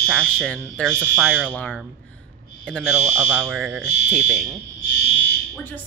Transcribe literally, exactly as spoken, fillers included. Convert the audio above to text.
Fashion, there's a fire alarm in the middle of our taping. We're just